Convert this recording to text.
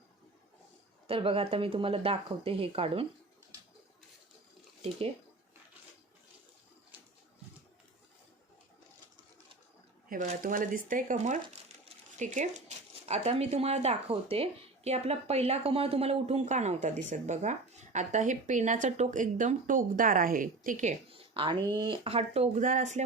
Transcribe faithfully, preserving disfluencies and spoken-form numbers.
तर बघा, आता मी तुम्हाला दाखवते हे काढून. ठीक आहे, हे बघा, तुम्हाला दिसतंय कमळ. ठीक आहे, आता मी तुम्हाला दाखवते की आपला पहिला कमळ तुम्हाला उठून का नव्हता दिसत. बघा, आता हे पेनाचं टोक एकदम टोकदार आहे. ठीक आहे, आणि हा टोकदार असल्या